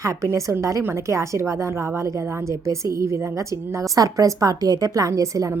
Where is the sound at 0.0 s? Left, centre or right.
Right.